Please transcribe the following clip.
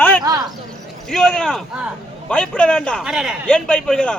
துரியோதனா, பயப்பட வேண்டாம். ஏன் பயப்படுகிறார்?